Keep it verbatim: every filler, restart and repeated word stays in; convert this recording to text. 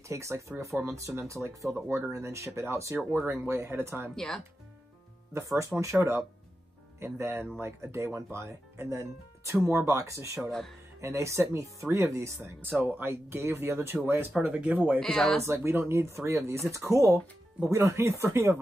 Takes like three or four months for them to like fill the order and then ship it out. So you're ordering way ahead of time. Yeah. The first one showed up, and then like a day went by, and then two more boxes showed up, and they sent me three of these things. So I gave the other two away as part of a giveaway because I Yeah. was like, we don't need three of these. It's cool, but we don't need three of them.